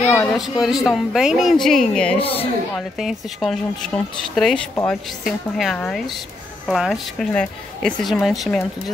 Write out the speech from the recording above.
E olha, as cores estão bem lindinhas. Olha, tem esses conjuntos com os 3 potes, R$ 5, plásticos, né? Esse de mantimento,